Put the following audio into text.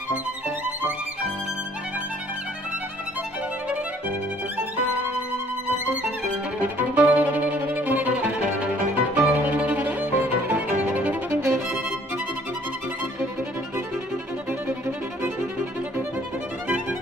(no speech)